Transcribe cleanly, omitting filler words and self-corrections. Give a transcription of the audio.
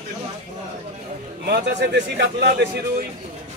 মাছ আছে দেশি কাতলা, দেশি রুই।